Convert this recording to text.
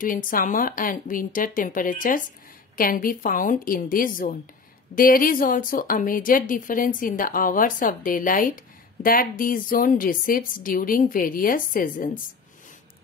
Between summer and winter temperatures can be found in this zone. There is also a major difference in the hours of daylight that this zone receives during various seasons.